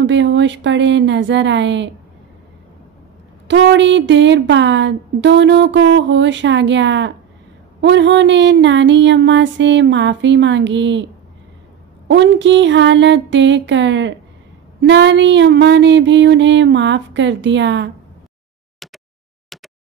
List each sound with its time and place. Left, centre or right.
0.0 s speech: right
3.4 s speech: right
12.1 s speech: right